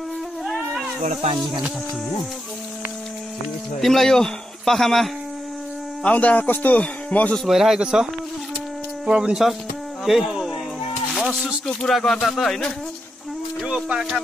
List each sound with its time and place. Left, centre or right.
3.8 s a man's voice: centre
6.0 s speech: left
6.5 s music: left
6.8 s speech: left
7.4 s speech: centre
10.0 s speech: centre
11.1 s a sound: centre
11.9 s a man's voice: centre
13.9 s speech: centre